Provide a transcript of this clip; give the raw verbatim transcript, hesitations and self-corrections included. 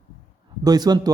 โดยส่วนตัว